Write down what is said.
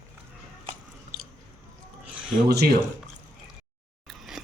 Here was here.